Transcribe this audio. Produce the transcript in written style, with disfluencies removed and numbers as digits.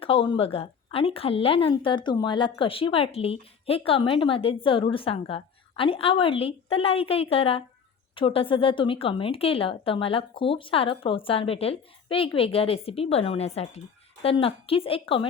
खाऊन बघा आणि खाल्ल्यानंतर तुम्हाला कशी वाटली हे कमेंटमध्ये जरूर सांगा आणि आवडली तर लाईकही करा. छोटंसं जर तुम्ही कमेंट केलं तर मला खूप सारं प्रोत्साहन भेटेल वेगवेगळ्या रेसिपी बनवण्यासाठी. तर नक्कीच एक कमेंट.